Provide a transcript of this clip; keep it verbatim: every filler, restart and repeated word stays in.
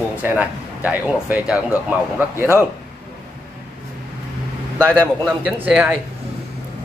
Xe này chạy uống cà phê chơi cũng được, màu cũng rất dễ thương. Đây thêm một năm chín C hai.